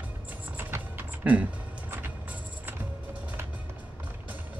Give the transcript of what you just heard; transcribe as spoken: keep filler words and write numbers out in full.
Hmm.